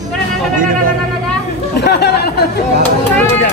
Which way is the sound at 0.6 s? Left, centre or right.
Right.